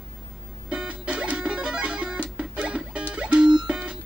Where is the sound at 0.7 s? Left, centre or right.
Right.